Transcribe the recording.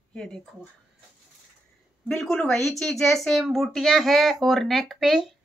ये देखो बिल्कुल वही चीज है, सेम बूटियां है और नेक पे।